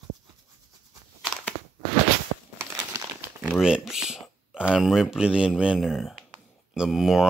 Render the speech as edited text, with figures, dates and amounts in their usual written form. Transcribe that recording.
Rips. I'm Ripley the Inventor. The more.